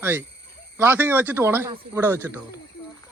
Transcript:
ആയി ഗ്ലാസ്സിങ് വെച്ചിട്ട് പോണേ, ഇവിടെ വെച്ചിട്ട് പോണം.